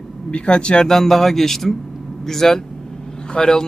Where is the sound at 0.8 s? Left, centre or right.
Centre.